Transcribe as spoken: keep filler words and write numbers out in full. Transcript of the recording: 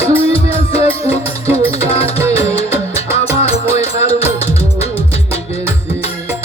জুই বেচে কোন দোকানে, আমার ময়নার মুখ ফুটি গেছে।